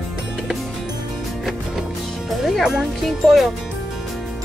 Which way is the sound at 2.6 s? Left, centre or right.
Centre.